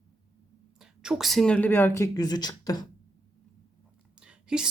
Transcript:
Çok sinirli bir erkek yüzü çıktı. Hiç.